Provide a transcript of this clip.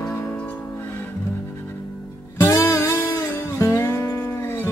(no speech)